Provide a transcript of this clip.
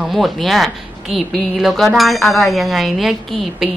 ทั้งหมดเนี่ยกี่ปีแล้วก็ได้อะไรยังไงเนี่ยกี่ปี